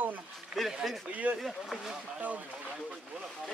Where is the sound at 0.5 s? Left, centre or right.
Right.